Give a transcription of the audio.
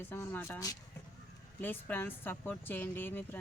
అనమాట. Please friends, support చేయండి మీ friends.